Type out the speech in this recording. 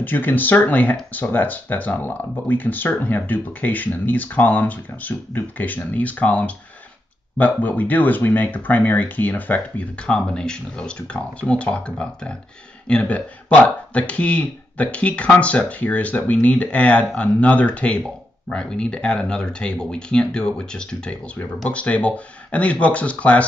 But you can certainly, so that's not allowed, but we can certainly have duplication in these columns. We can have duplication in these columns. But what we do is we make the primary key in effect be the combination of those two columns. And we'll talk about that in a bit. But the key concept here is that we need to add another table, right? We need to add another table. We can't do it with just two tables. We have our books table, and these books is class.